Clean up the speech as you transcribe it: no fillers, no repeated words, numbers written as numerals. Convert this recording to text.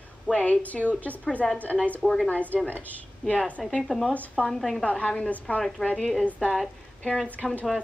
way to just present a nice organized image. Yes, I think the most fun thing about having this product ready is that parents come to us.